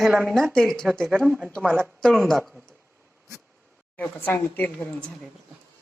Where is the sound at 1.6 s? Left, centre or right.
Right.